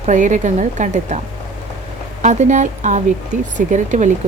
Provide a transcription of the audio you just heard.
പ്രേരകങ്ങൾ കണ്ടെത്താം. അതിനാൽ ആ വ്യക്തി സിഗരറ്റ് വലിക്കുക.